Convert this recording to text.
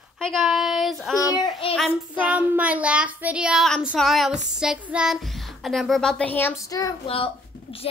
Hi guys, I'm from my last video. I'm sorry I was sick then. A number about the hamster. Well,